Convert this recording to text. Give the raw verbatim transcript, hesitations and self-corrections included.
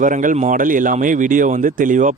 விவரங்கள், மாடல் எல்லாமே வீடியோ வந்து தெளிவாக.